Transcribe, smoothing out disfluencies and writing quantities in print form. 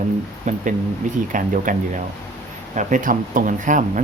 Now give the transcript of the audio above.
มันเป็นวิธีการเดียวกันอยู่แล้ว แบบให้ทำตรงกันข้ามมัน